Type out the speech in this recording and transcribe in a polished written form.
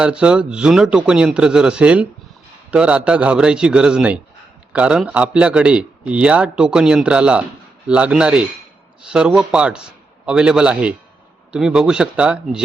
प्रकारचं जुनं टोकन यंत्र जर असेल तर आता घाबरायची गरज नाही, कारण आपल्याकडे या टोकन यंत्राला लागणारे सर्व पार्ट्स अवेलेबल आहे. तुम्ही बघू शकता.